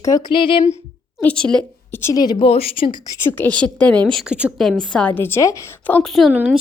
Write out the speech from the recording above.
Köklerim içileri boş çünkü küçük eşit dememiş, küçük demiş sadece. Fonksiyonumun